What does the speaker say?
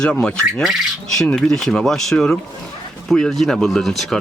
Makineye. Şimdi birikime başlıyorum. Bu yıl yine bıldırcın çıkar.